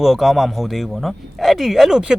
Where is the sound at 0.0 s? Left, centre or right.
Centre.